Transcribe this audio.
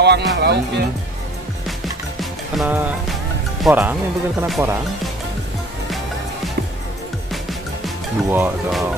Bawang lah lauk ya. Kena korang, yang bukan kena korang. Dua.